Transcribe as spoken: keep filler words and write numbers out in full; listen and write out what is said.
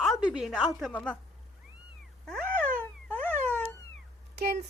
Al bebeğini al, tamam al. Aa, aa. Kendisi.